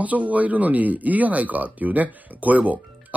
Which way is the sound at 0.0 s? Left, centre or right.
Right.